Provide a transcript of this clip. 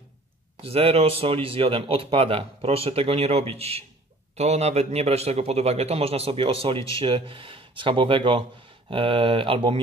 Zero soli z jodem odpada. Proszę tego nie robić. To nawet nie brać tego pod uwagę. To można sobie osolić schabowego albo.